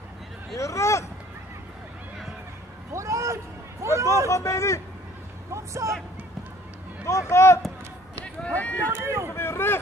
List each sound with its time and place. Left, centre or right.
0.6 s a man's voice: left
2.9 s a sound: right
4.3 s a man's voice: left
5.5 s speech: right
7.1 s speech: left
8.5 s speech: left
9.0 s speech: right
9.3 s boat: left